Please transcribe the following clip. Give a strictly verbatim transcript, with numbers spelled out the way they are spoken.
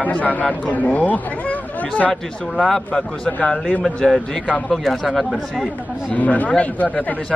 Sangat kumuh, bisa disulap bagus sekali menjadi kampung yang sangat bersih. Dan lihat itu ada tulisan.